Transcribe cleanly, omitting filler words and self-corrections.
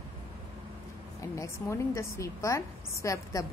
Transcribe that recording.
And next morning the sweeper swept the